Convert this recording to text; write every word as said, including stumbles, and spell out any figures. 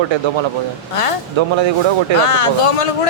కొట్టేది దోమల పొగ. ఆ? దోమలది కూడా కొట్టేది. ఆ, దోమలు కూడా.